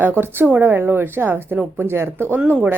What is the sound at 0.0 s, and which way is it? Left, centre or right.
A woman's voice, right.